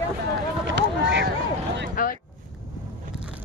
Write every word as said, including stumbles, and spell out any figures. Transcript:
I like.